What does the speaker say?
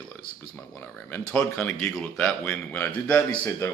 Kilos was my 1RM. And Todd kind of giggled at that when I did that. And he said, don't